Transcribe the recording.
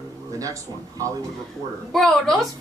The next one, Hollywood Reporter. Bro, those